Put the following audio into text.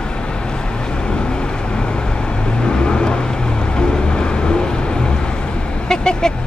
(no speech)